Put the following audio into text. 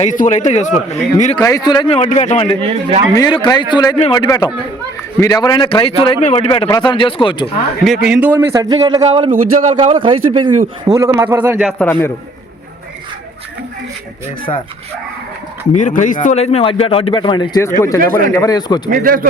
క్రైస్తవులు అయితే చేసుకోవచ్చు. మీరు క్రైస్తవులు అయితే మేము అడ్డు పెట్టమండి. మీరు క్రైస్తవులు అయితే మేము అడ్డు పెట్టం. మీరు ఎవరైనా క్రైస్తవులు అయితే మేము అడ్డు పెట్టం, ప్రచారం చేసుకోవచ్చు. మీకు హిందువులు మీ సర్టిఫికేట్లు కావాలి, మీకు ఉద్యోగాలు కావాలి, క్రైస్తవులు ఊర్లో మత ప్రచారం చేస్తారా మీరు? సార్. మీరు క్రైస్తవులు అయితే మేము అడ్డు పెట్టమండి, చేసుకోవచ్చు. ఎవరు చేసుకోవచ్చు.